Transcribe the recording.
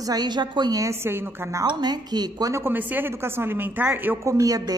Aí já conhece aí no canal, né? Que quando eu comecei a reeducação alimentar, eu comia